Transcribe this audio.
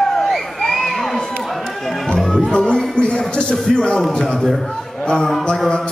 We have just a few albums out there, like about.